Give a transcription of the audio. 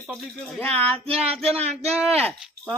Public. અરે આતે આતે ને આતે.